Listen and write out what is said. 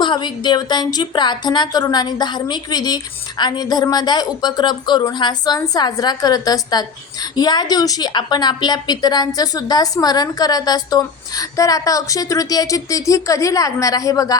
भाविक देवतांची प्रार्थना करून आणि धार्मिक विधी आणि धर्मदाय उपक्रम करून हा सण साजरा करत असतात. या दिवशी आपण आपल्या पितरांचं सुद्धा स्मरण करत असतो. तर आता अक्षय तृतीयाची तिथी कधी लागणार आहे बघा.